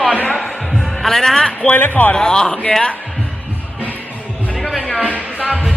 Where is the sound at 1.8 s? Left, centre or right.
Left.